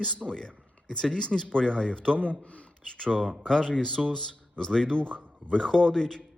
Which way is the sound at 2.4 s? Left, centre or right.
Left.